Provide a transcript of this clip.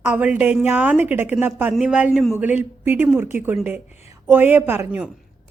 അവളുടെ ഞാന്ന് കിടക്കുന്ന പന്നിവാലിന് മുകളിൽ പിടിമുറുക്കിക്കൊണ്ട് ഒയെ പറഞ്ഞു.